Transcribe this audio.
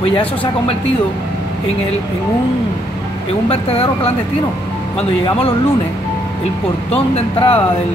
Pues ya eso se ha convertido en un vertedero clandestino. Cuando llegamos los lunes, el portón de entrada del